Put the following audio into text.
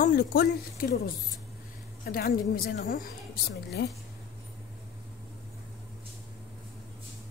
لكل كيلو رز. ادي عندي الميزان اهو، بسم الله.